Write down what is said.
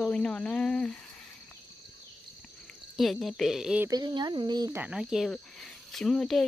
Rồi nó nè. Giờ này bé cái nhóm đi tại nó chịu chỉ mua đây.